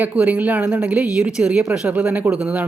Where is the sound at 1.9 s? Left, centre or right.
Right.